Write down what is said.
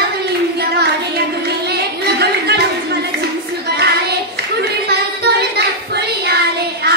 പല ജിൻസുകളാലെ.